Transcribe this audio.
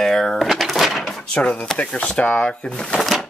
There, sort of the thicker stock, and